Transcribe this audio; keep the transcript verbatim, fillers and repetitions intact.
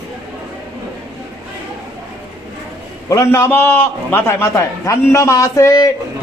বলুন নম, মাথায় মাথায়, ধান্য মাসে।